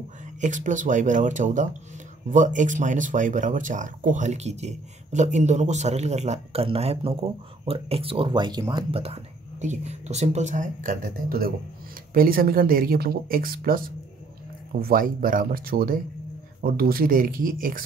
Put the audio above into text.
x plus Y बराबर 14 व x minus Y बराबर 4 को हल कीजिए। मतलब इन दोनों को सरल करना है अपनों को और x और y के मान बताने हैं, ठीक है। तो सिंपल सा है, कर देते हैं। तो देखो पहली समीकरण दे रही है अपनों को x plus Y बराबर 14 और दूसरी दे रही है x।